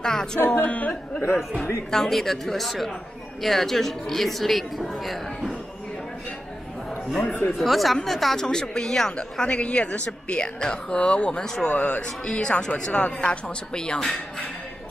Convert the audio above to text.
大葱，当地的特色，yeah，就是 it's leek，yeah。和咱们的大葱是不一样的，它那个叶子是扁的，和我们所意义上所知道的大葱是不一样的。